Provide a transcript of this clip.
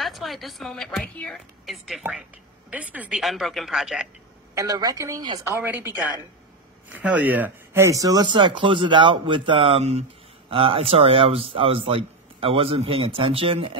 That's why this moment right here is different. This is the Unbroken Project, and the reckoning has already begun. Hell yeah. Hey, so let's close it out with, I'm sorry, I was like, I wasn't paying attention.